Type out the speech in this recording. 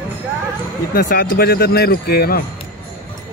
इतना 7 बजे तक नहीं रुके ना।